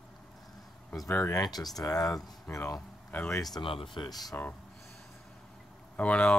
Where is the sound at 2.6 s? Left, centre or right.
Left.